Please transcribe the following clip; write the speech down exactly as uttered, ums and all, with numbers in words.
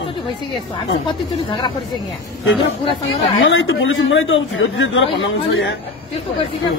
भइसक्यो यस्तो, हामी कतिचोटि झगडा परिसक्यो यहाँ मेरो बुढासँग। मलाई त बोलेछु, मलाई त अब भिडियो डिलिट गरेर भन्न आउँछ यहाँ। त्यस्तो गरिसक्यो।